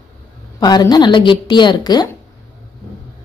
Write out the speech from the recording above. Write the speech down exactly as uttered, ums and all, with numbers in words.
பாருங்கள், நல்லா கெட்டியாக இருக்குது.